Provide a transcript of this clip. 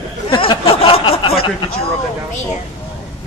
If I could get you to rub that down. Man.